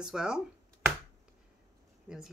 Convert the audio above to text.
As well. There was